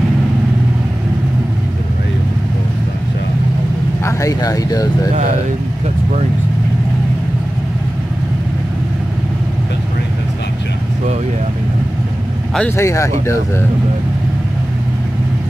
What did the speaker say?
I hate how he does that. He cut springs. Cut springs and stock shocks. Well, yeah, I mean, I just hate how he does that.